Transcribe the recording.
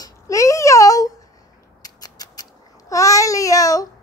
Leo! Hi, Leo.